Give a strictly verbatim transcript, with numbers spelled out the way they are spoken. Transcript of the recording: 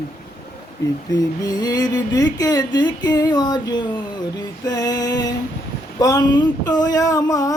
পৃথিবীর দিকে দিকে অজরিতে কণ্ঠ আমার।